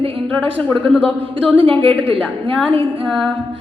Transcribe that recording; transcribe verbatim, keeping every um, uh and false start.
Introduction കൊടുക്കുന്നതോ ഇതൊന്നും ഞാൻ കേട്ടിട്ടില്ല. ഞാൻ ഈ.